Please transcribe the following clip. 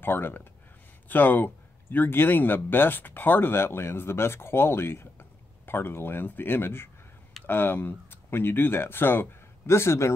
part of it. So you're getting the best part of that lens, the best quality part of the lens, the image, when you do that. So this has been